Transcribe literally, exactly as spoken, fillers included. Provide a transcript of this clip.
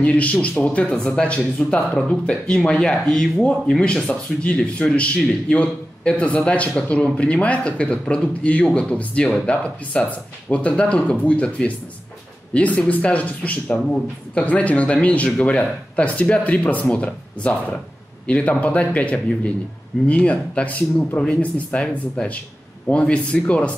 Не решил, что вот эта задача, результат продукта и моя, и его, и мы сейчас обсудили, все решили, и вот эта задача, которую он принимает, как этот продукт, и ее готов сделать, да, подписаться, вот тогда только будет ответственность. Если вы скажете, слушай, там, ну, как знаете, иногда менеджеры говорят, так, с тебя три просмотра завтра, или там подать пять объявлений. Нет, так сильно управленец не ставит задачи. Он весь цикл